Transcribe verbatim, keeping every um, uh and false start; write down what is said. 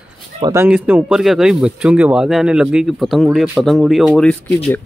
पतंग इसने ऊपर क्या करी, बच्चों की आवाज़ें आने लग गई कि पतंग उड़ी है पतंग उड़ी है। और इसकी।